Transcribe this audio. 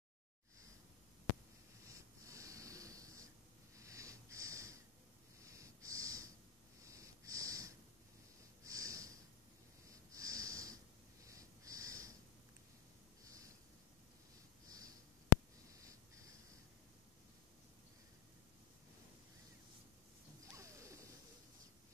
(no speech)